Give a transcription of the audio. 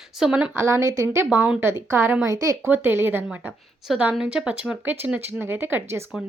So మనం అలానే తింటే బాగుంటుంది, కారం అయితే ఎక్కువ తెలియదు అనమాట. సో దాని నుంచే పచ్చిమిరపకాయ చిన్న చిన్నగా అయితే కట్ చేసుకోండి.